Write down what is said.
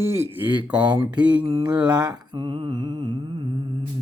ก๋องทิ้งละ